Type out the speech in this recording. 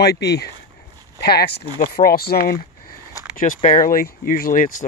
Might be past the frost zone, just barely. Usually it's the